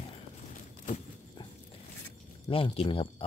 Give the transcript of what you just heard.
แมงกินครับ